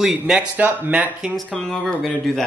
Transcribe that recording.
Next up, Matt King's coming over. We're gonna do that.